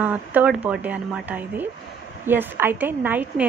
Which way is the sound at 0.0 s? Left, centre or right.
Centre.